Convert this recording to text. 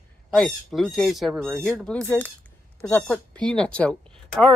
Hey, blue jays everywhere. You hear the blue jays? Because I put peanuts out. All